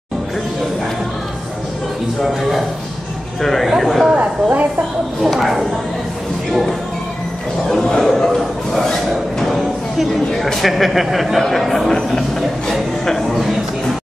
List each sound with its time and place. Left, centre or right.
3.4 s speech: centre
4.2 s a woman's voice: right
5.2 s speech: centre
7.7 s speech: centre
9.1 s speech: centre